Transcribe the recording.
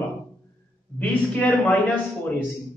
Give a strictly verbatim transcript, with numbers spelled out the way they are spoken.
B square minus four A C.